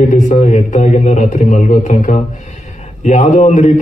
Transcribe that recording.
ದಿವಸ ಎದ್ದಾಗಿಂದ ರಾತ್ರಿ ಮಲ್ಗೋ ತನಕ ಯಾವುದೋ ಒಂದು ರೀತಿ.